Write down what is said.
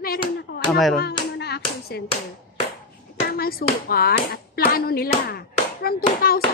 Meron ako. Alam Ah, mayroon. ko ang ano na action center. Tamang sukat at plano nila. From 2000.